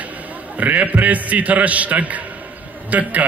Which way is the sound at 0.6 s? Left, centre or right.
Right.